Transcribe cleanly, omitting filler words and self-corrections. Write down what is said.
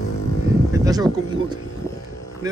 Ei tässä ole kuin muut.